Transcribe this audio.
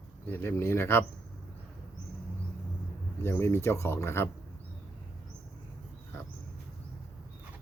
นี่เล่มนี้นะครับ ยังไม่มีเจ้าของนะครับ ครับ